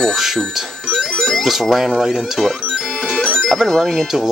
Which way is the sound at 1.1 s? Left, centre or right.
Centre.